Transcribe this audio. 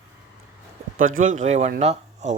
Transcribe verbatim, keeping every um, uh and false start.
Prajwal Revanna.